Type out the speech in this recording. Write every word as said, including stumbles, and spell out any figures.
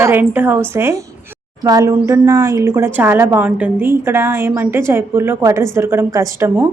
Rent హౌసే. వాళ్ళు ఉంటున్న ఇల్లు కూడా చాలా బాగుంటుంది. ఇక్కడ ఏమంటే జైపూర్లో క్వార్టర్స్ దొరకడం కష్టము.